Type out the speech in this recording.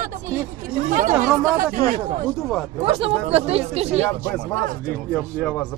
І їхня громада каже, будувати. Кожному платить, скажіть. Я без вас, я вас.